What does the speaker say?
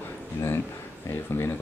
你能分别能。